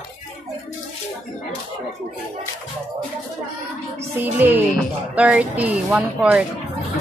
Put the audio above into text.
Sili, 30, 1 quart.